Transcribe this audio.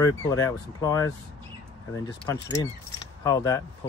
Pull it out with some pliers and then just punch it in. Hold that, pull.